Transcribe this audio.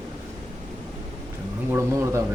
ഞങ്ങളും കുടുംബം കൊടുത്താൽ.